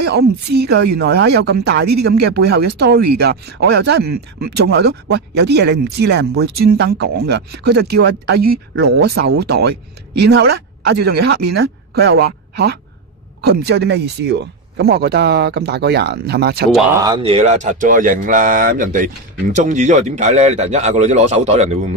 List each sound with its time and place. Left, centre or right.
0.0 s speech: right
17.0 s speech: right